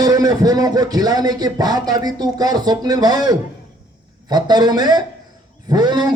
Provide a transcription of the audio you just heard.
में फूलों को खिलाने की बात अभी तू कर स्वप्निल भाऊ. पत्थरों में फूलों।